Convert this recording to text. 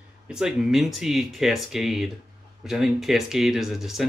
It's like minty Cascade, which I think Cascade is a